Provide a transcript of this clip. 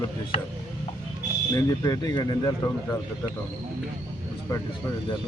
చేశారు. నేను చెప్పేది ఇక నంద్యాల టౌన్ చాలా పెద్ద టౌన్, మున్సిపాలిటీస్లో నంద్యాల.